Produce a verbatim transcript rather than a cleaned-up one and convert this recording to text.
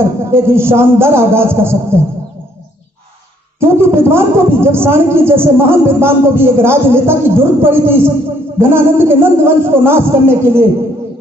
एक ही शानदार आगाज कर सकते हैं। क्योंकि विद्वान को भी, जब चाणक्य जैसे महान विद्वान को भी एक राजनेता की जरूरत पड़ी थी इस घनानंद के नंद वंश को नाश करने के लिए।